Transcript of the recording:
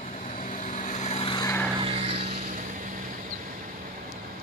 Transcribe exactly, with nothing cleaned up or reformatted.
(no speech)